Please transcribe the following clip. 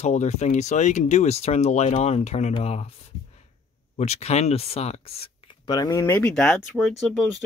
Holder thingy, so all you can do is turn the light on and turn it off, which kind of sucks. But I mean, maybe that's where it's supposed to